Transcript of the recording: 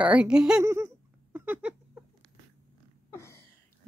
Jargon.